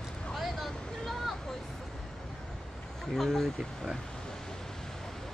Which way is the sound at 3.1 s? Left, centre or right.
Centre.